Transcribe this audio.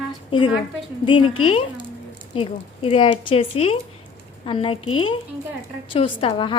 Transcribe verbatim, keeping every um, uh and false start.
ఇదిగో దీనికి ఇగో ఇది యాడ్ చేసి అన్నకి ఇంకా అట్రాక్ట్ చూస్తావా?